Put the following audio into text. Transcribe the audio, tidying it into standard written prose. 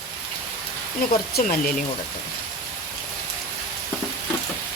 ഇനി കുറച്ച് മല്ലിയിലയും കൂടെ ഇട്ടു.